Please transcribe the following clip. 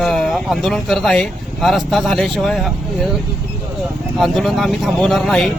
आंदोलन करत आहे. हा रस्ता झाल्याशिवाय आंदोलन आम्ही थांबवणार नाही.